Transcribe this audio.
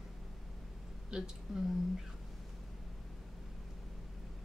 It's orange.